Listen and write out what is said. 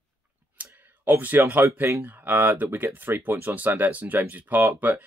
Obviously, I'm hoping that we get the 3 points on Sunday at St James's Park, but